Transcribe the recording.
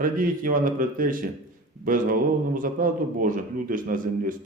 Радіють Івана Предтечі безголовному за правду Божу, люди ж на землі.